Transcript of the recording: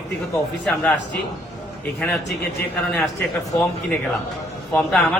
ব্যক্তিগত অফিসে আমরা আসছি। এখানে হচ্ছে গিয়ে যে কারণে আসছি, একটা ফর্ম কিনে গেলাম। ফর্মটা আমার।